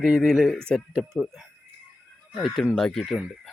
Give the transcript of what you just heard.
രീതിയിൽ സെറ്റപ്പ് ആയിട്ട് ഉണ്ടാക്കിയിട്ടുണ്ട്.